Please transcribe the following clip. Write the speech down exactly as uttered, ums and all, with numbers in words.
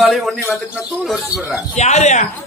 ஒன்னி வந்துட்டு தோல் உரிச்சு விடுறேன். யாரு?